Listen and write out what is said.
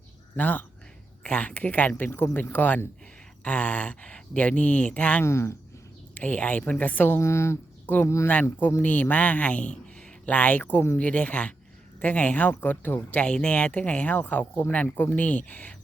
เนาะ ค่ะ คือการเป็นกลุ่มเป็นก้อน เดี๋ยวนี้ทาง AI เพิ่นก็ส่งกลุ่มนั่นกลุ่มนี้มาให้ หลายกลุ่มอยู่เด้ค่ะทั้งให้เฮากดถูกใจแหน่ทั้งให้เฮาเข้ากลุ่มนั่นกลุ่มนี้